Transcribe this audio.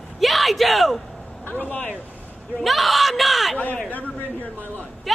Yeah, I do. You're a liar. You're a liar. No, I'm not. I have never been here in my life.